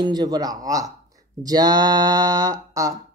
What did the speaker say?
জবর আ, যা আ।